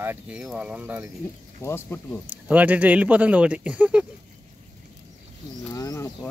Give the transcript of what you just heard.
వాటికి వాళ్ళు ఉండాలి. ఇది పోసు పుట్టుకు. వాటి వెళ్ళిపోతుంది ఒకటి. నాయన.